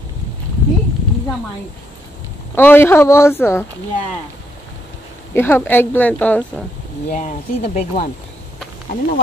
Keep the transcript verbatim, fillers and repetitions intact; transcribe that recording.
See, these are mine. Oh, you have also. Yeah. You have eggplant also. Yeah. See the big one. I don't know.